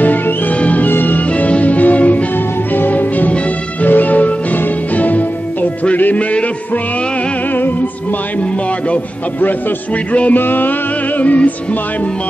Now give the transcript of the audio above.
Oh, pretty maid of France, my Margot, a breath of sweet romance, my Margot.